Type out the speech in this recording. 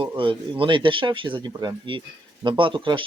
Вони й дешевші за Дніпро-М і набагато краще.